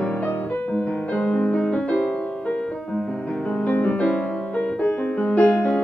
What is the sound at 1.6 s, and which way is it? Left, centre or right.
Music, centre.